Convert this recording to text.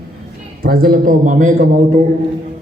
ప్రజలతో మమేకమవుతూ.